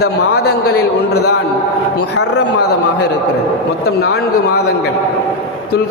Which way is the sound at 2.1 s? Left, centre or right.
Left.